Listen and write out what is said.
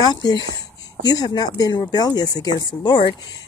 You have not been rebellious against the Lord.